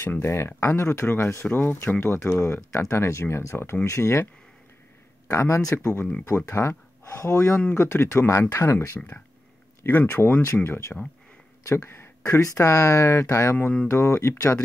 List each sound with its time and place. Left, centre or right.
0.0 s speech: left
5.3 s speech: left
12.4 s speech: left